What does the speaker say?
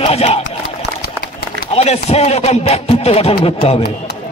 রাজা। আমাদের সেই রকম ব্যক্তিত্ব গঠন করতে হবে।